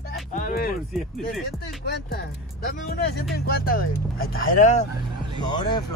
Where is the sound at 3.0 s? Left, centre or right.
Left.